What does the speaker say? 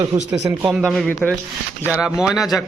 খুঁজতেছেন কম দামের ভিতরে, যারা ময়না ঝাঁক।